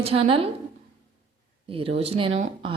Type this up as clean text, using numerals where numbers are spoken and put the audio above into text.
Channel. ఈరోజు నేను